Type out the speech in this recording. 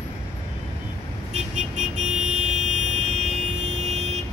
(no speech)